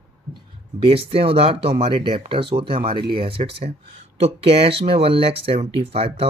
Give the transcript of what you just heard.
बेचते हैं उधार तो हमारे डेप्टर्स होते हैं, हमारे लिए एसेट्स हैं। तो कैश में 1,75,000।